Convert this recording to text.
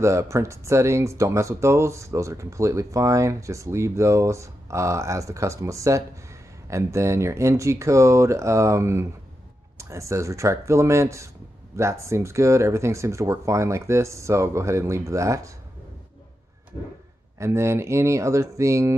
The printed settings, don't mess with those. Those are completely fine. Just leave those as the custom was set. And then your NGCode, it says retract filament. That seems good. Everything seems to work fine like this. So go ahead and leave that. And then any other thing